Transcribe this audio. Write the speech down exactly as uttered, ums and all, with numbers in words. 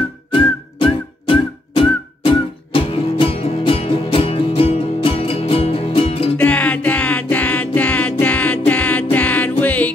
Da, da, da, da, da, da, da, we.